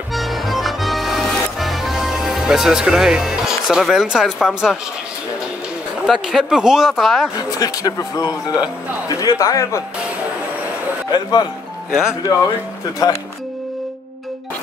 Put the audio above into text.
Hvad så skal du have? Så er der valentinsbamser. Der er kæmpe hoveder, der drejer. Det er kæmpe flodhoved, det der. Det ligner dig, Albert. Albert. Ja. Det deroppe, ikke? Det er dig.